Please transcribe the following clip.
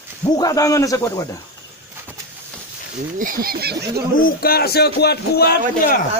Buka tangannya sekuat-kuatnya. Buka sekuat-kuatnya.